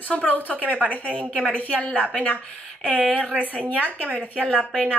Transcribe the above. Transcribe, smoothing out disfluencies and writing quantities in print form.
Son productos que me parecen que merecían la pena reseñar, que merecían la pena.